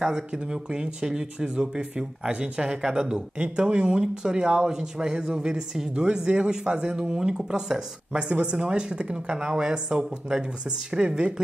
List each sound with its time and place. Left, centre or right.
0.0 s speech: centre
6.0 s speech: right
8.1 s speech: right